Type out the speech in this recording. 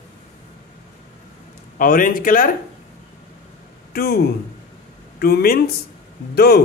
Orange color 2. 2 means do.